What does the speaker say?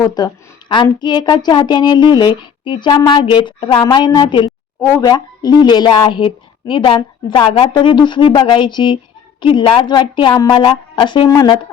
होतं. आणखी एका चाहत्याने लिहिलंय, तिच्या मागेच रामायणातील ओव्या लिहिलेल्या आहेत. निदान जागा तरी दुसरी बघायची की लाज वाटते आम्हाला, असे म्हणत.